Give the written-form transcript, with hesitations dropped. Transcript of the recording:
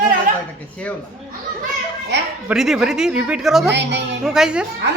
ફરીથી ફરીથી રિપીટ કરો તો. શું ખાય છે?